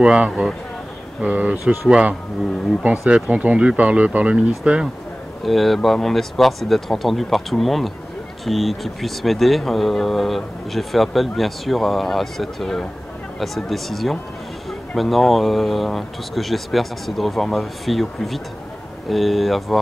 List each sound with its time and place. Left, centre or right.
0.0 s speech: centre
1.2 s speech: right
5.4 s speech: centre